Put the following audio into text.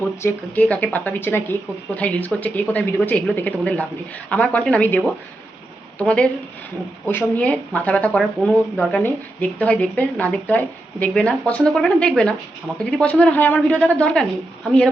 হচ্ছে, কে কাকে পাত্তা দিচ্ছে না, কে কোথায় রিলস করছে, কে কোথায় ভিডিও করছে, এগুলো দেখে তোমাদের লাভ নেই। আমার কন্টেন্ট আমি দেবো, তোমাদের ওইসব নিয়ে মাথা ব্যথা করার কোনো দরকার নেই। দেখতে হয় দেখবে, না দেখতে হয় দেখবে না, পছন্দ করবে না দেখবে না। আমাকে যদি পছন্দ না হয় আমার ভিডিও দেখার দরকার নেই। আমি এরকম।